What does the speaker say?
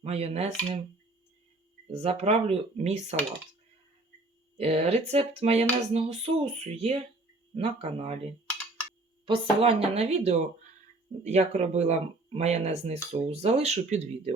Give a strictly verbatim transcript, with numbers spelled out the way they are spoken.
Майонезним заправлю мій салат. Рецепт майонезного соусу є на каналі. Посилання на відео, як робила майонезний соус, залишу під відео.